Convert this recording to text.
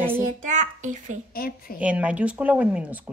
La letra F. F. ¿En mayúscula o en minúscula?